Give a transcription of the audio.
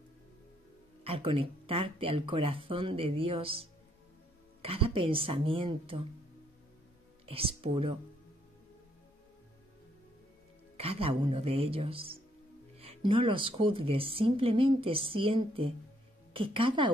Al conectarte al corazón de Dios, cada pensamiento es puro. Cada uno de ellos. No los juzgues, simplemente siente que cada